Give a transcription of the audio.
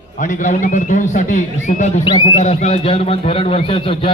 आणि ground number 2 साठी सुद्धा दुसरा पुकार असणारा जय हनुमान धेरंड वर्सेस जय.